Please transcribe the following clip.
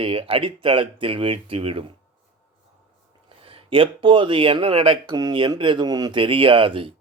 அடித்தளத்தில் வீழ்த்திவிடும். எப்போது என்ன நடக்கும் என்றெதுவும் தெரியாது.